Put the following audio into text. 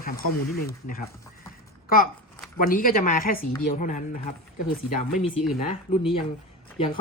ทำข้อมูลนิดนึงนะครับ ก็วันนี้ก็จะมาแค่สีเดียวเท่านั้นนะครับ ก็คือสีดำไม่มีสีอื่นนะ รุ่นนี้ยังเข้า